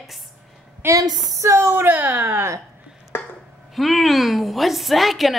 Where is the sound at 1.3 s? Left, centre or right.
Right.